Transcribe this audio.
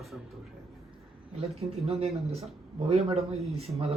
ಸಂತೋಷ ಇದೆ. ಎಲ್ಲದಕ್ಕಿಂತ ಇನ್ನೊಂದೇನೆಂದರೆ ಸರ್, ಭವ್ಯ ಮೇಡಮ್ ಈ ಸಿನಿಮಾದಲ್ಲಿ.